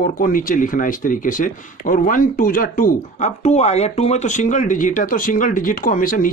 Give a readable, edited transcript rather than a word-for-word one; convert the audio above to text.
को नीचे लिखना है इस तरीके से। और 1 2 जा 2, अब 2 आ गया, 2 में तो सिंगल डिजिट है तो सिंगल डिजिट को हमेशा नीचे।